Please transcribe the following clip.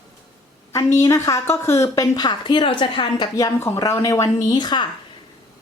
อันนี้นะคะก็คือเป็นผักที่เราจะทานกับยำของเราในวันนี้ค่ะ